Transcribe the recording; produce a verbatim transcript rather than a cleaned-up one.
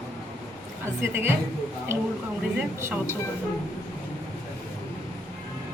আজকে থেকে তৃণমূল কংগ্রেসের সমর্থন করব।